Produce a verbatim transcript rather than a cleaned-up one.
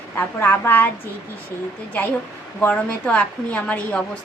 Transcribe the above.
তারপর আবার যেই কি সেই। তো যাই হোক, গরমে তো এখনই আমার এই অবস্থা।